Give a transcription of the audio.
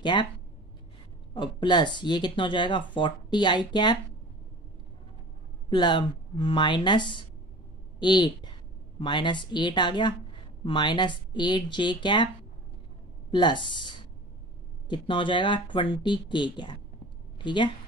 Cap और plus ये कितना हो जाएगा 40 i cap plus -8 आ गया, -8 j cap plus कितना हो जाएगा 20 के कैप, ठीक है।